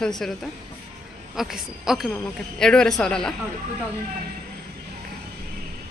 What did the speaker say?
ಇರುತ್ತೆ. Okay ma'am, okay. 2,500 ಅಲ್ಲ? ಹೌದು, 2500.